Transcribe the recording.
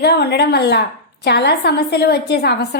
ఉండడం వల్ల చాలా సమస్యలు వచ్చే అవసరం.